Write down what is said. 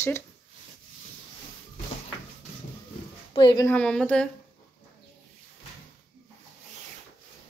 Bu evin hamamıdır.